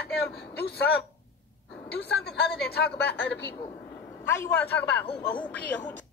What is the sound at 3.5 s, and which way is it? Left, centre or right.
A man's voice, centre.